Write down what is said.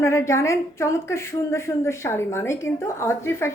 আপনারা জানেন, চমৎকার সুন্দর সুন্দর শাড়ি মানে কিন্তু অত্রি।